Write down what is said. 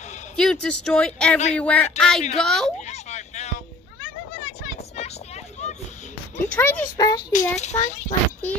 You destroy everywhere I go? PS5 now. Remember when I tried to smash the Xbox? You tried to smash the Xbox last year?